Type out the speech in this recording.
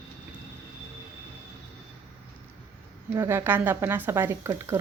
हे बघा, कांदा पण असा बारीक कट करून.